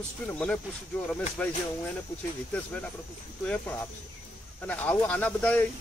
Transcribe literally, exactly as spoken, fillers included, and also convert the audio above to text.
પૂછશું ને મને પૂછજો, રમેશભાઈ છે, હું એને પૂછી, હિતેશભાઈને આપણે પૂછ્યું તો એ પણ આપશે. અને આવો આના બધા.